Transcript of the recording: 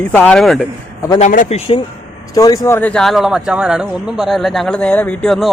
ഈ സാധനങ്ങളുണ്ട്. അപ്പം നമ്മുടെ ഫിഷിംഗ് സ്റ്റോറീസ് എന്ന് പറഞ്ഞ ചാനലുള്ള മച്ചാന്മാരാണ്. ഒന്നും പറയാനില്ല, ഞങ്ങൾ നേരെ വീട്ടിൽ വന്ന്.